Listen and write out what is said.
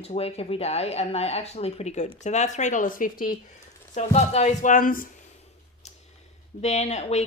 To work every day, and they're actually pretty good. So that's $3.50. So I got those ones. Then we